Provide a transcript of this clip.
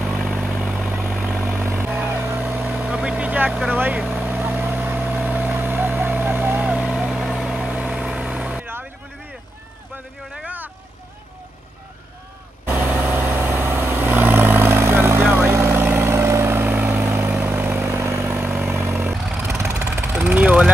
तो मिट्टी चेक करो भाई, बिल्कुल भी बंद नहीं होने का। चल दिया भाई। तो न्यू।